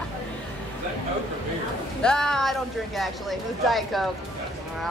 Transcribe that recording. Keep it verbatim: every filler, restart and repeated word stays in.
Is that Coke or beer? Nah, I don't drink actually. It was Diet Coke.